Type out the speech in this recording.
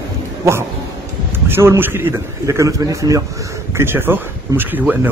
واخا، شنو هو المشكل إذا كانوا 80% كيتشافاو؟ المشكل هو انه.